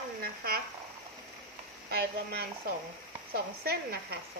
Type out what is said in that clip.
นะคะ ไปประมาณสองเส้นนะคะ